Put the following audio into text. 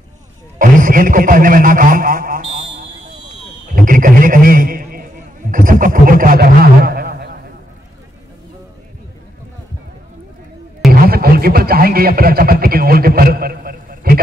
और इस गेंद को पढ़ने में नाकाम, लेकिन कहीं न कहीं गजब का फुटबॉल खेला जा रहा है। यहाँ से गोलकीपर चाहेंगे या फिर रचापत्ती के गोलकीपर।